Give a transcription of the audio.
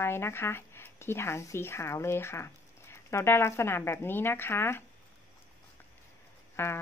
นะคะ ที่ฐานสีขาวเลยค่ะ เราได้ลักษณะแบบนี้นะคะ